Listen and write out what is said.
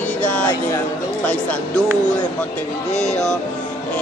De Paysandú, de Montevideo.